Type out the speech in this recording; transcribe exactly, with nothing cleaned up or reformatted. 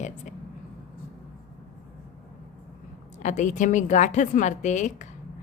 घ्यायचं आहे. आता इथे मी गाठच मारते एक.